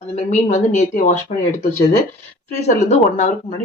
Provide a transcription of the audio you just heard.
அந்த மாதிரி மீன் வந்து நேற்றே வாஷ் பண்ணி எடுத்து வச்சது. ஃப்ரீசர்லேருந்து 1 ஹவருக்கு முன்னாடி.